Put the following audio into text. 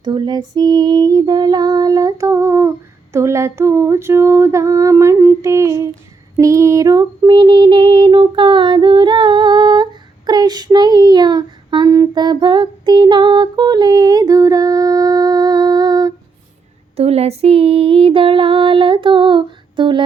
తులసీదళాలతో తులతూచుదామంటే నీ రుక్మిణి నేను కాదురా కృష్ణయ్య, అంత భక్తి నాకు లేదురా. తులసీదళాలతో.